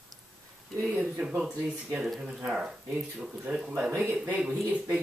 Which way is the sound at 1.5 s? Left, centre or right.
Centre.